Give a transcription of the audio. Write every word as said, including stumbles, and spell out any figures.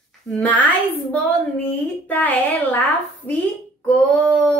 mais bonita ela ficou.